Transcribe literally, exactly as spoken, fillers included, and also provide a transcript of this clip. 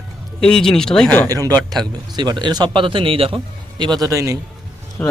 এই জিনিসটা, তাই তো? হ্যাঁ, এরকম ডট থাকবে সেই পাতা। এটা সব পাতাতে নেই, দেখো এই পাতাটাই নেই।